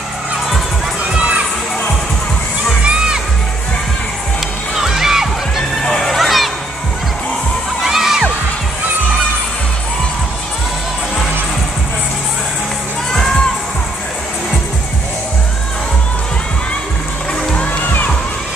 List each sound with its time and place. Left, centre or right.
1.1 s crowd: right
2.8 s crowd: centre
4.7 s crowd: centre
5.8 s music: centre
6.1 s children playing: centre
7.8 s children shouting: centre
13.1 s music: centre
17.5 s music: left